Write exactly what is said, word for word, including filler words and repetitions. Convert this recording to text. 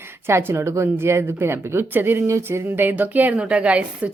ചാച്ചിനോട് കൊഞ്ചി. ഇത് പിന്നെ അപ്പോഴേക്കും ഉച്ച തിരിഞ്ഞു. ഉച്ച തിരിഞ്ഞ് ഇതൊക്കെയായിരുന്നു കേട്ടോ ഗൈസ്.